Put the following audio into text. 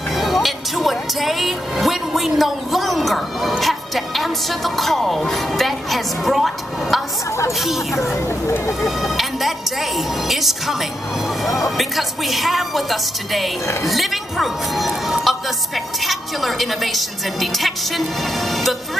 Into a day when we no longer have to answer the call that has brought us here. And that day is coming because we have with us today living proof of the spectacular innovations in detection, the three